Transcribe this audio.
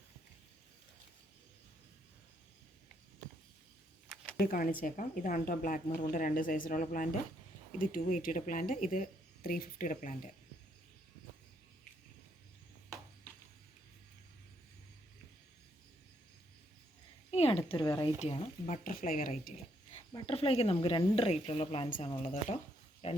കാണിച്ചേക്കാം. ഇതാണ് കേട്ടോ ബ്ലാക്ക് മെറൂണിന്റെ രണ്ട് സൈസിലുള്ള പ്ലാന്റ്. ഇത് 280യുടെ പ്ലാന്റ്, ഇത് 350യുടെ പ്ലാന്റ്. ഈ അടുത്തൊരു വെറൈറ്റിയാണ് ബട്ടർഫ്ലൈ വെറൈറ്റികൾ. ബട്ടർഫ്ലൈക്ക് നമുക്ക് രണ്ട് റേറ്റിലുള്ള പ്ലാന്റ്സ് ആണുള്ളത് കേട്ടോ.